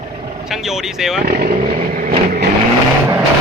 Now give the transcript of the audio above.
ช่างโยดีเซลครับ